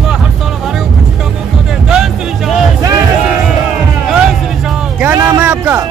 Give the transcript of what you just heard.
हर साल हमारे को खुशी का मौका दे। जय श्री श्याम, जय श्री श्याम। क्या नाम है आपका?